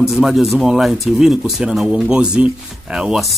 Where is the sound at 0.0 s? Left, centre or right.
Centre.